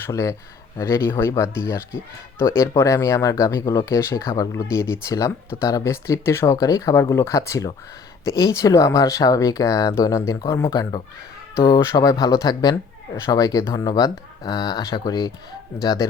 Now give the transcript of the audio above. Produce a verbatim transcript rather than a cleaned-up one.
আসলে রেডি হই বা দিই আর কি। তো এরপরে আমি আমার গাভীগুলোকে সেই খাবারগুলো দিয়ে দিচ্ছিলাম। তো তারা বেশ তৃপ্তি সহকারেই খাবারগুলো খাচ্ছিল। তো এই ছিল আমার স্বাভাবিক দৈনন্দিন কর্মকাণ্ড। তো সবাই ভালো থাকবেন, সবাইকে ধন্যবাদ। আশা করি যাদের।